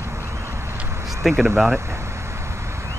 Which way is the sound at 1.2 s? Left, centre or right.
Centre.